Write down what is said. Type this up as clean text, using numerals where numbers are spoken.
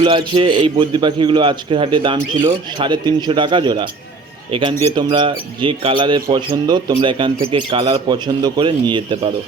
আছে। এই বদ্যি পাখিগুলো আজকের হাটে দাম ছিল 350 টাকা জোড়া। এখান দিয়ে তোমরা যে কালারের পছন্দ, তোমরা এখান থেকে কালার পছন্দ করে নিয়ে যেতে পারো।